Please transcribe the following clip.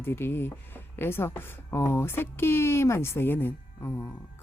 들이. 그래서 새끼만 있어요, 얘는.